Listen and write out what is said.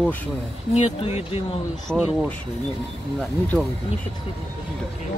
Хорошая. Нету еды, малыш. Хорошая. Не трогай. Не подходи.